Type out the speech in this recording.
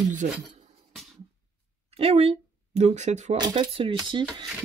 Et oui, donc cette fois, en fait, celui-ci,